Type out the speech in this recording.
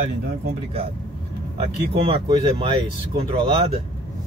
Então é complicado. Aqui, como a coisa é mais controlada,